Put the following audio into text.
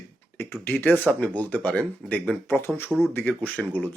একটু ডিটেলস আপনি বলতে পারেন, দেখবেন প্রথম শুরুর দিকের কোশ্চেনগুলো।